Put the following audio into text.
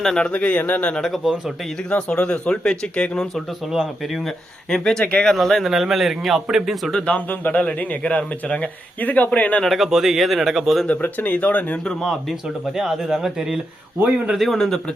நடந்துக்கு என்னென்ன நடக்க போகுதுன்னு சொல்லிட்டு இதுக்கு தான் சொல்றது, சொல் பேச்சு கேட்கணும்னு சொல்லிட்டு சொல்லுவாங்க பெரியவங்க. என் பேச்சை கேட்கறதுனால தான் இந்த நிலைமையில இருக்கீங்க அப்படி இப்படின்னு சொல்லிட்டு தாம் தூம் தடல் அடின்னு எகிற ஆரம்பிச்சுறாங்க. இதுக்கப்புறம் என்ன நடக்க போகுது, ஏது நடக்க போகுது, இந்த பிரச்சனை இதோட நின்றுமா அப்படின்னு சொல்லிட்டு பார்த்தீங்கன்னா அதுதாங்க தெரியல. ஓய்வுன்றதே ஒன்று இந்த.